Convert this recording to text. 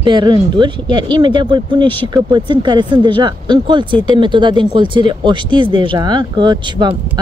Pe rânduri, iar imediat voi pune și căpățâni care sunt deja încolțite. Metoda de încolțire o știți deja, căci v-am